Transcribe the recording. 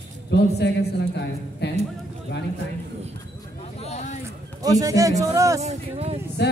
12 seconds na lang tayo. 10. Running time. Oh, seconds, oras!